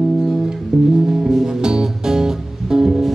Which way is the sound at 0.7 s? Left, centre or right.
Centre.